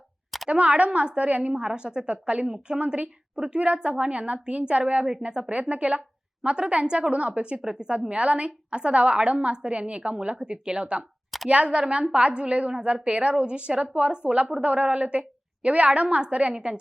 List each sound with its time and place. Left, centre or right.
0.4 s a woman's voice: right